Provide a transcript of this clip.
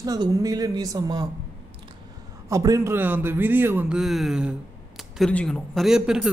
அது உண்மையிலே நீசமா அப்படின்ற அந்த விதியை வந்து தெரிஞ்சுக்கணும். நிறைய பேருக்கு.